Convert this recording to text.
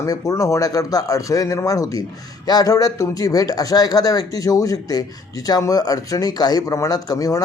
कामे पूर्ण होण्याकरता अडथळे निर्माण होतील. या आठवड्यात तुमची भेट अशा एखाद्या व्यक्तीशी होऊ शकते जिच्यामुळे अडचणी काही प्रमाणात कमी होणार.